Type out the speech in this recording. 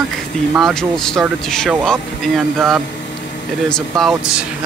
The modules started to show up, and it is about